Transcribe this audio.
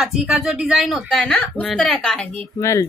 का जो डिजाइन होता है ना, उस तरह का है ये।